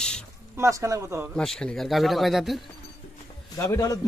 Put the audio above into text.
মাসখানেক মতো হবে। মাসখানেক। আর গাভীটা কয় দাঁতের? গাভীটা হলো।